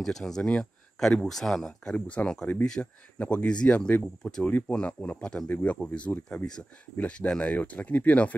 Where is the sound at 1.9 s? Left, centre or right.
Left.